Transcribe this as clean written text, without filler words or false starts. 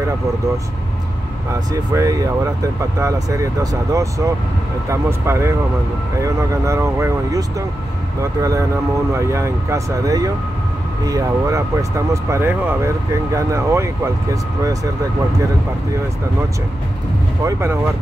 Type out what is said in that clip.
Era por 2. Así fue y ahora está empatada la serie 2-2. So, estamos parejos, mano. Ellos no ganaron un juego en Houston, nosotros le ganamos uno allá en casa de ellos. Y ahora pues estamos parejos a ver quién gana hoy. Cualquier puede ser de cualquier el partido de esta noche. Hoy van a jugar.